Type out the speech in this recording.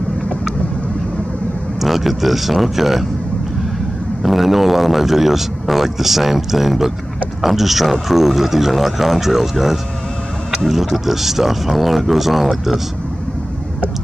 Look at this. Okay. I mean, I know a lot of my videos are like the same thing, but I'm just trying to prove that these are not contrails, guys. You look at this stuff, how long it goes on like this.